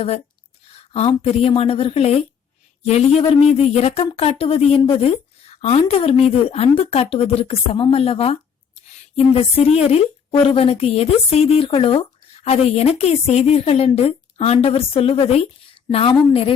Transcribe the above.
ஆம் பிரியமானவர்களே, எளியவர் மீது இரக்கம் காட்டுவது என்பது ஆண்டவர் மீது அன்பு காட்டுவதற்கு சமம் அல்லவா? இந்த சிறியரில் ஒருவனுக்கு எதை செய்தீர்களோ அதை எனக்கே செய்தீர்கள் என்று ஆண்டவர் சொல்லுவதை நாமும்.